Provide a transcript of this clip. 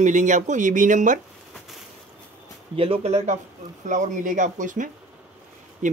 मिलेंगे आपको। ये B number yellow colour का फ्लावर मिलेगा आपको इसमें। ये।